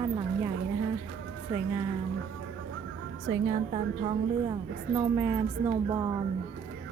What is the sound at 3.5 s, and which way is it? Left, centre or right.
A woman's voice, right.